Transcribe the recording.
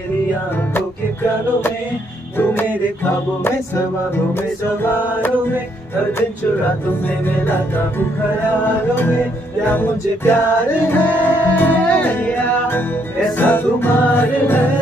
मेरी आंखों के प्यालों में, तू मेरे ख्वाबों में, सवालों में, सवालों में, हर दिन चुरा तुम्हें मिलाता हूँ ख्यालों में। क्या मुझे प्यार है या ऐसा खुमार है।